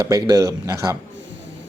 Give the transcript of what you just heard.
เปคเดิมนะครับ